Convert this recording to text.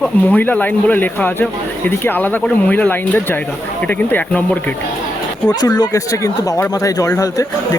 মহিলা লাইন বলে লেখা আছে, এদিকে আলাদা করে মহিলা লাইনদের জায়গা। এটা কিন্তু 1 নম্বর গেট। প্রচুর লোক এসছে কিন্তু বাবার মাথায় জল ঢালতে।